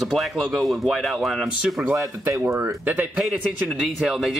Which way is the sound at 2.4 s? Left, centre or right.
Right.